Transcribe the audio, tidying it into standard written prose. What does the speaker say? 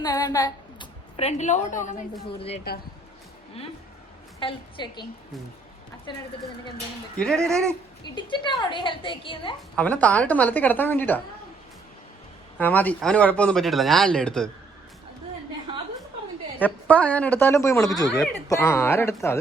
വേണ്ട, ഫ്രണ്ടിലോട്ട് സൂര്യചേട്ടാ, health checking. അച്ഛനെടുത്തിട്ട് നിനക്ക് എന്തെങ്കിലും ഇടി, ഇടി, ഇടി, ഇടി. ഇടിച്ചിട്ടാണോ ഹെൽത്ത് ചെക്ക് ചെയ്യുന്നത്? അവനെ താഴോട്ട് മലത്തി കിടത്താൻ വേണ്ടിട്ടാ. ആ മതി, അവന് കുഴപ്പമൊന്നും പറ്റിയിട്ടില്ല. ഞാനല്ലേ എടുത്തത്. അത് തന്നെ, അതൊന്നും പറഞ്ഞിട്ട് എപ്പാ ഞാൻ എടുത്താലും പോയി മണപ്പിച്ചു നോക്കും. എപ്പ ആരെടുത്താ അത്.